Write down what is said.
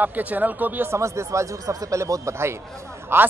आपके चैनल को भी और समस्त देशवासियों को सबसे पहले बहुत बधाई। आज।